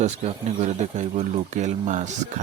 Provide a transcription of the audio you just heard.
আজকে আপনি করে দেখাইব লোকাল মাছ।